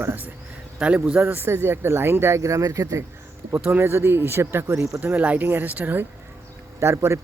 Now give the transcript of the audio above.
আছে। তাহলে বোঝা যাচ্ছে যে একটা লাইন ডায়াগ্রামের ক্ষেত্রে প্রথমে যদি হিসেবটা করি, প্রথমে লাইটিং অ্যারেস্টার হয়, তারপরে।